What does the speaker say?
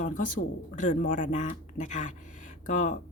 รเข้าสู่เรือนมรณะนะคะ ก็